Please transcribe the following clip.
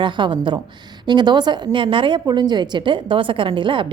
அழகாக வந்துடும். நீங்கள் தோசை நிறைய புழிஞ்சு வச்சுட்டு தோசை கரண்டியில் அப்படி.